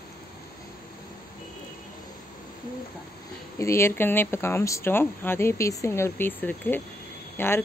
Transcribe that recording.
இது ஏற்கனவே இப்போ காமிச்சிட்டோம். அதே பீஸ் இன்னொரு பீஸ் இருக்குது. யாருக்கு.